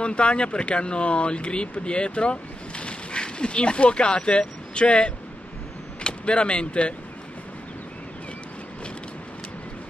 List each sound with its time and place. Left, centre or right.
0.0 s speech: left